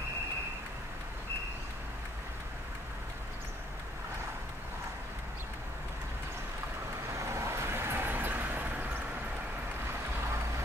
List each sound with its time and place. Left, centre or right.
7.2 s vehicle: right